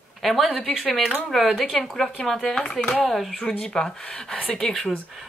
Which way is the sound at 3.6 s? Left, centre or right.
Centre.